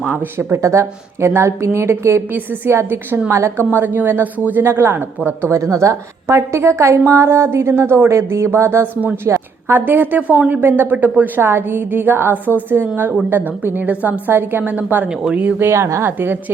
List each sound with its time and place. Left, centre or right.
0.3 s a woman's voice: right
2.6 s a woman's voice: right
3.7 s a woman's voice: right
4.6 s a woman's voice: right
5.5 s a woman's voice: right
10.6 s a woman's voice: right
13.3 s a woman's voice: right
15.6 s a woman's voice: right
16.0 s a woman's voice: right